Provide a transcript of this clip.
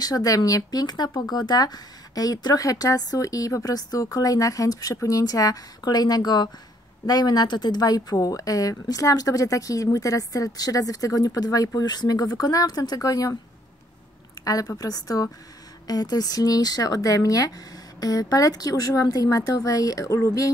Ode mnie piękna pogoda, trochę czasu i po prostu kolejna chęć przepłynięcia kolejnego, dajmy na to te 2,5. Myślałam, że to będzie taki mój teraz cel 3 razy w tygodniu po 2,5, już w sumie go wykonałam w tym tygodniu, ale po prostu to jest silniejsze ode mnie. Paletki użyłam tej matowej.